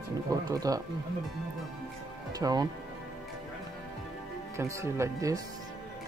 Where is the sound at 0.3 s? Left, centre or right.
Centre.